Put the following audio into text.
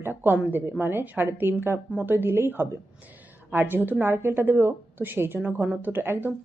কম দেবে, মানে 3.5 কাপ মতোই দিলেই হবে। আর যেহেতু নারকেলটা দেবো তো সেই জন্য ঘনত্বটা একদম।